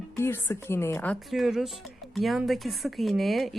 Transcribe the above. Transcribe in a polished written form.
Bir sık iğneyi atlıyoruz. Yandaki sık iğneye.